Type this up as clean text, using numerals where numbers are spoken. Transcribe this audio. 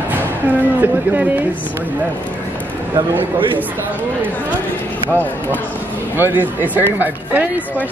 I don't know what that is. Oh, but it's hurting my back. What are these for?